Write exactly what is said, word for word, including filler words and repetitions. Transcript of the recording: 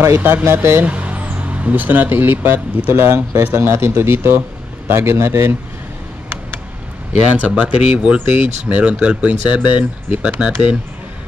Para itag natin, kung gusto natin ilipat, dito lang, press lang natin to dito, toggle natin. Yan, sa battery voltage, meron twelve point seven, lipat natin.